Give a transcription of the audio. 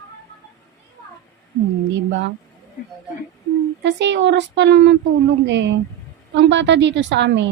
Di ba? Kasi oras pa lang ng tulog eh. Ang bata dito sa amin,